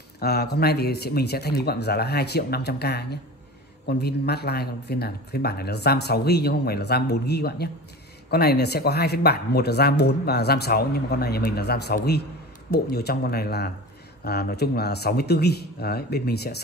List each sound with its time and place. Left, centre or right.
0.2 s speech: left